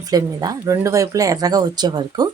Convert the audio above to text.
Flame మీద రెండు వైపులా ఎర్రగా వచ్చే వరకు.